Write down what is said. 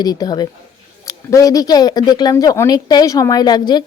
দিতে হবে। তো এদিকে দেখলাম যে অনেকটাই সময় লাগছে।